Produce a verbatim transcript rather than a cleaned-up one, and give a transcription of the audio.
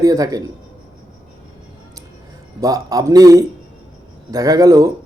দিয়ে থাকেন, বা আপনি দেখা গেল।